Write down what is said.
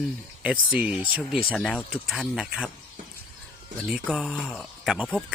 FC โชคดีชาแนลทุกท่านนะครับ วันนี้ก็กลับมาพบ